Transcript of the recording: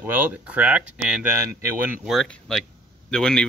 Weld, it cracked, and then it wouldn't work. Like, it wouldn't even.